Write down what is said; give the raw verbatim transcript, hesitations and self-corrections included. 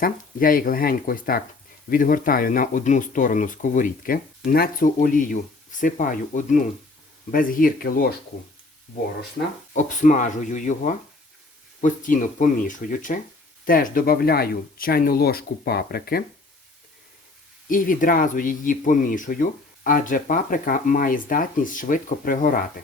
Я їх легенько ось так відгортаю на одну сторону сковорідки. На цю олію всипаю одну без гірки ложку борошна, обсмажую його, постійно помішуючи. Теж додаю чайну ложку паприки і відразу її помішую, адже паприка має здатність швидко пригорати.